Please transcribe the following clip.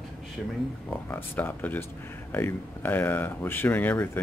Shimming. Well, not stopped. I was shimming everything.